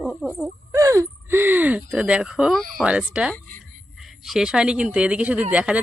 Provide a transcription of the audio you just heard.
তো দেখো ফরেস্টটা শেষ হয়নি কিন্তু, এদিকে শুধু দেখা যাচ্ছে।